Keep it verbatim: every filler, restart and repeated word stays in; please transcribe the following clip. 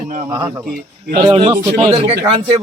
अरे अर्णब কোথায়? ওদেরকে কানছে।